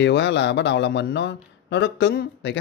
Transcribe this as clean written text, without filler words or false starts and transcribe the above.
Điều á là bắt đầu là mình nó rất cứng thì cái.